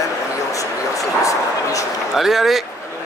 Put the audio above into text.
We also Allez, allez.